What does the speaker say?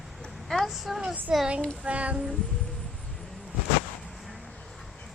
Ceiling fan.